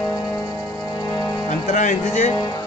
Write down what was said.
انترا انج جے۔